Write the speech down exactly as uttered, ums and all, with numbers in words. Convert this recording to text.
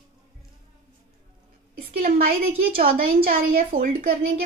इसकी लंबाई देखिए चौदह इंच आ रही है फोल्ड करने के।